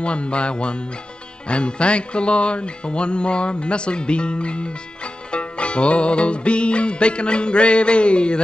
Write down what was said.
One by one, and thank the Lord for one more mess of beans. For those beans, bacon and gravy.